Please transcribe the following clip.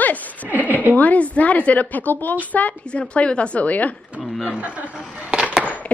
What is that? Is it a pickleball set? He's going to play with us, Aaliyah. Oh no.